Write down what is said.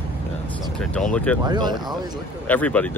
Yeah, so, okay, don't look at. Why do I always look at Everybody.